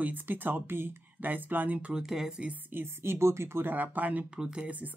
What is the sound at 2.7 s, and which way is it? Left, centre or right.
Speech, right.